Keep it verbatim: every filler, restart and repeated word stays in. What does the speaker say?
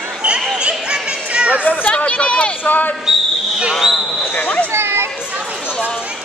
Try the other side, try the other side. Ah, okay.